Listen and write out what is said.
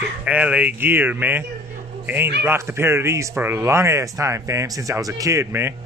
LA Gear, man. Ain't rocked a pair of these for a long ass time, fam, since I was a kid, man.